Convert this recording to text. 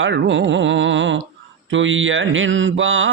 வாழ்வும் துய்ய நின்.